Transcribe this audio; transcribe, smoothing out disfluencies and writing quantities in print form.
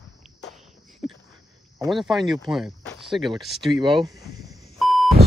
I want to find new plant. Sick like a street row.